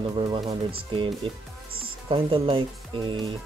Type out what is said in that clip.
Over 100 scale, it's kinda like a